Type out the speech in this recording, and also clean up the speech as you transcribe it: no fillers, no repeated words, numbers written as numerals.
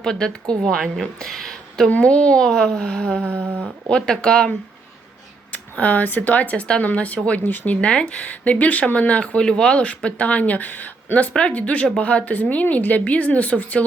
Оподаткуванню. Тому отака ситуація станом на сьогоднішній день. Найбільше мене хвилювало ж питання. Насправді дуже багато змін і для бізнесу в цілому.